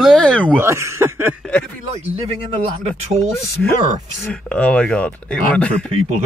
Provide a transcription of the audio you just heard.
Blue. It'd be like living in the land of tall Smurfs. Oh my God. And for people